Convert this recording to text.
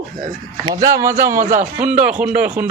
মজা মজা মজা, সুন্দৰ সুন্দৰ সুন্দৰ।